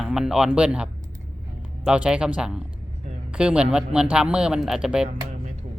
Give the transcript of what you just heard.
มัน on เบิ้ลครับ เราใช้คำสั่ง คือเหมือน timer มันอาจจะไป timer ไม่ถูก